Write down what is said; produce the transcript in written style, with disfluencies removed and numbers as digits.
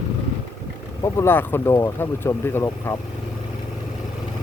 ป๊อปปูล่าคอนโดท่านผู้ชมที่เคารพครับ